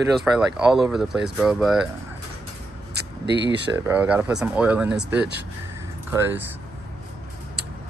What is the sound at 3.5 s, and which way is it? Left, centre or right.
Speech, right.